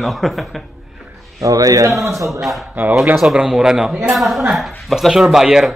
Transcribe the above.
No? Okay yan. Huwag lang naman sobra. Wag lang sobrang mura, no? Hindi ka na, pasok na. Basta sure buyer.